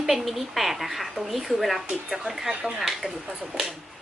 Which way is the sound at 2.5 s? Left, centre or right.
Right.